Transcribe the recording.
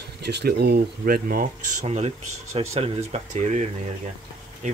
Just little red marks on the lips. So it's telling me there's bacteria in here again.